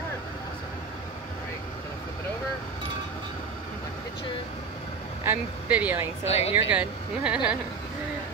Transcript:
Awesome. All right, I'm gonna flip it over. My picture. I'm videoing, so you're good.